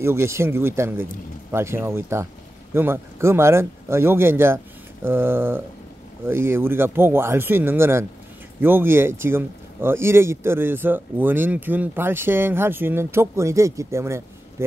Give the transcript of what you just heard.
요게 생기고 있다는 거죠. 발생하고 있다. 그 말은 요게 이제 이게 우리가 보고 알 수 있는 거는 여기에 지금 일액이 떨어져서 원인균 발생할 수 있는 조건이 돼 있기 때문에.